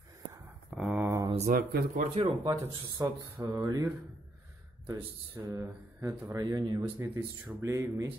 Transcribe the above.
За эту квартиру он платит 600 лир, то есть это в районе 8 тысяч рублей в месяц.